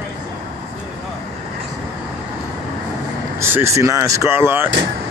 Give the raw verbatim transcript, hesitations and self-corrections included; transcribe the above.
sixty-nine Skylark.